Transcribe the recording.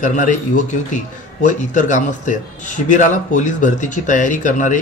करणारे युवक युवती व इतर ग्रामस्थ, शिबिराला पोलीस भरतीची तयारी करणारे.